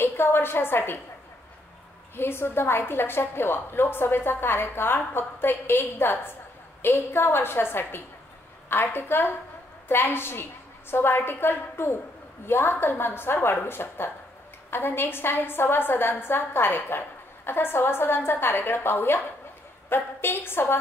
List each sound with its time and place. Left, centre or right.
0.0 s a woman's voice: left
2.1 s a woman's voice: left